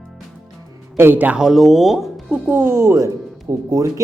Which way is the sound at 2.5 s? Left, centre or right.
Right.